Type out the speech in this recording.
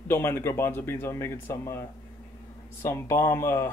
Don't mind the garbanzo beans. I'm making some bomb